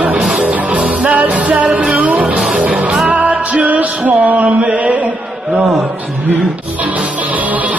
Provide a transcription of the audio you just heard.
Not sad blue. I just wanna make love to you.